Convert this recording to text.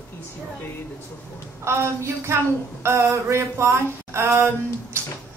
Piece you paid and so forth? You can reapply.